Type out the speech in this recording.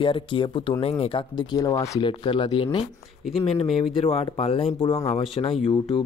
අර කියපු තුනෙන් එකක්ද කියලා ඔයා සිලෙක්ට් කරලා තියෙන්නේ. ඉතින් මෙන්න මේ විදිහට ඔයාට පල්ලෙහින් පුළුවන් අවශ්‍ය නම් YouTube.